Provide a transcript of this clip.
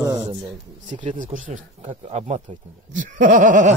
Секретіңізді көрсетіңіз, как обматывать.